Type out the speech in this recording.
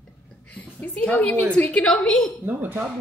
You see how he be tweaking on me? No, Top